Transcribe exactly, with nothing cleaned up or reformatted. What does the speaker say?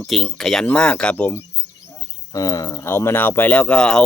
จริงขยันมากครับผม เออเอามะนาวไปแล้วก็เอา